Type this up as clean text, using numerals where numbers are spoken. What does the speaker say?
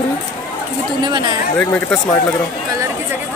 क्योंकि तूने बनाया। देख मैं कितना स्मार्ट लग रहा हूँ। कलर की जगह।